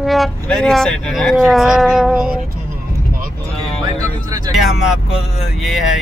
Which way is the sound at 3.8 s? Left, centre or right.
Centre.